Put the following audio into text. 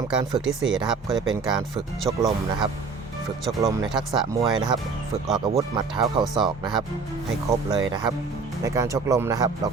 การฝึกที่4นะครับก็จะเป็นการฝึกชกลมนะครับ ฝึกชกลมในทักษะมวยนะครับ ฝึกออกอาวุธหมัดเท้าเข่าศอกนะครับ ให้ครบเลยนะครับ ในการชกลมนะครับเรา